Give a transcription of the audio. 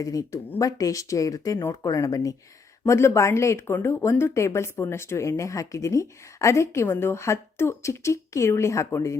ತುಂಬ ಟೇಸ್ಟಿಯಾಗಿರುತ್ತೆ, ನೋಡ್ಕೊಳ್ಳೋಣ ಬನ್ನಿ. ಮೊದಲು ಬಾಣಲೆ ಇಟ್ಕೊಂಡು 1 ಟೇಬಲ್ ಸ್ಪೂನಷ್ಟು ಎಣ್ಣೆ ಹಾಕಿದ್ದೀನಿ. ಅದಕ್ಕೆ ಒಂದು 10 ಚಿಕ್ಕ ಚಿಕ್ಕ ಈರುಳ್ಳಿ ಹಾಕ್ಕೊಂಡಿದ್ದೀನಿ.